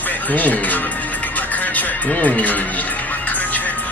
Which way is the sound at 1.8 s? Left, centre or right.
Left.